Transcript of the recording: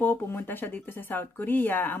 Po, pumunta siya dito sa South Korea. Ang